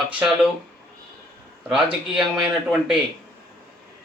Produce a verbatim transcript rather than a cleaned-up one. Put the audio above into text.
లక్ష్యాలు, రాజకీయమైనటువంటి.